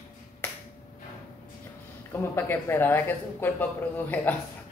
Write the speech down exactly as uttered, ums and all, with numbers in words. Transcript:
Como para que esperara que su cuerpo produjera.